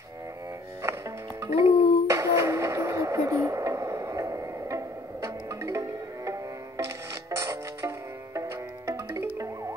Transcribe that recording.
Ooh, those are pretty.